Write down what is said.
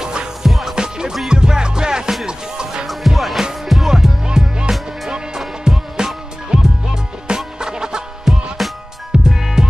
It be the rap bastards. What? What?